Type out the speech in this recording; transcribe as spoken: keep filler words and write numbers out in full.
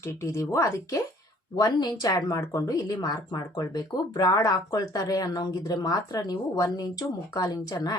ಇಟ್ಟಿದ್ದೀವೋ ಅದಕ್ಕೆ one inch add ಮಾಡಿಕೊಂಡು ಇಲ್ಲಿ ಮಾರ್ಕ್ ಮಾಡ್ಕೊಳ್ಬೇಕು. ಬ್ರಾಡ್ ಹಾಕ್ಕೊಳ್ತಾರೆ ಅನ್ನೋಂಗಿದ್ರೆ ಮಾತ್ರ ನೀವು ಒನ್ ಇಂಚು ಮುಕ್ಕಾಲು ಇಂಚನ್ನು.